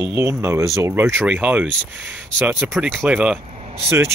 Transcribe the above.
Lawnmowers or rotary hoes. So it's a pretty clever search.